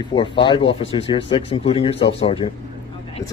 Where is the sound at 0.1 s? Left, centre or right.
Centre.